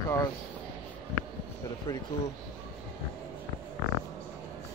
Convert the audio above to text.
Cars that are pretty cool.